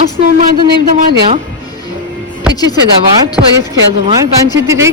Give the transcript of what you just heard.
Aslında onlardan evde var ya. Peçete de var, tuvalet kağıdı var. Bence direkt.